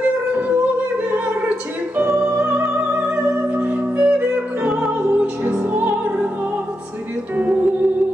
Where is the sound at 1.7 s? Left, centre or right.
Right.